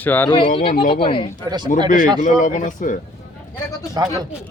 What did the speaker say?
আরো লবণ লবণ মুরব্বি, এগুলো লবণ আছে।